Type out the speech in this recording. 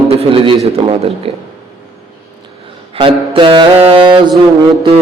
মধ্যে ফেলে দিয়েছে তোমাদেরকে। হাত্তা।